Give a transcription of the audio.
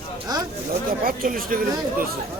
লতা 45 টাকা করে বিক্রি।